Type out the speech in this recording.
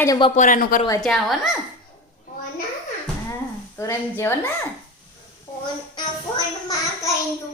આજે બપોરાનું કરવા જાઓ ને. હા, તો રમજો ને. ફોનમાં કઈ.